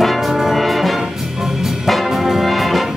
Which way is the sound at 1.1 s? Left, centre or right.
Centre.